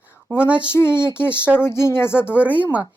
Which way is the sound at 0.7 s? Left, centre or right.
Left.